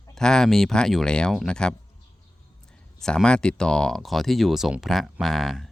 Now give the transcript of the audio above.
ถ้ามีพระอยู่แล้วนะครับ สามารถติดต่อขอที่อยู่ส่งพระมา